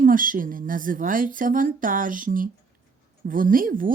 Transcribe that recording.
Машини називаються вантажні. Вони